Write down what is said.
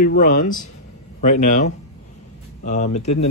It runs right now. It didn't